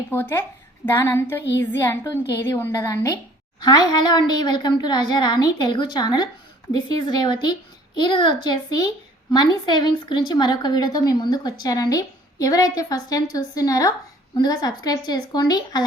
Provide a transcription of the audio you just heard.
అయిపోతే దానంత ఈజీ అంటూ ఇంకేది ఉండదండి. హాయ్ హలో అండి, welcome to Raja Rani Telugu channel. This is Revathi. ఈరోజు వచ్చేసి మనీ సేవింగ్స్ గురించి మరొక వీడియోతో మీ ముందుకు వచ్చానండి. ఎవరైతే ఫస్ట్ టైం చూస్తున్నారో ముందుగా సబ్స్క్రైబ్ చేసుకోండి.